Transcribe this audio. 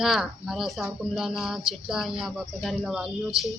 મારા સાવરકુંડલાના જેટલા અહીંયા પધારેલા વાલીઓ છે.